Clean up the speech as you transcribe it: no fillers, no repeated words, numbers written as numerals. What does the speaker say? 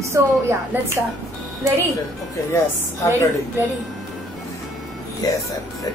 So yeah, let's start. Ready? Okay, yes, I'm ready. Ready? Yes, I'm ready.